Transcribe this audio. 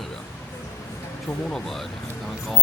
ဗျာ။ချုံမတော့ပါတယ်ထင်တယ်ဒါပေမဲ့ကောင်း။